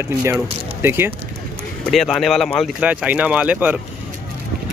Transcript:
99। देखिए बढ़िया दाने वाला माल दिख रहा है, चाइना माल है पर।